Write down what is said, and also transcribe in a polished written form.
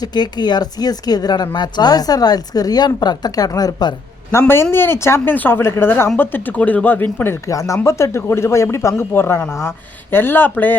KKR CSK எதிரான match Rajasthan ராயல்ஸ்க்கு Ryan பராக் தான் கேப்டனாக இருப்பார். நம்ம இந்திய அணி சாம்பியன்ஸ் ட்ராஃபியில் கிட்டத்தட்ட 58 கோடி ரூபாய் வின் பண்ணியிருக்கு. அந்த 58 கோடி ரூபாய் எப்படி பங்கு போடுறாங்கன்னா, எல்லா பிளேயர்.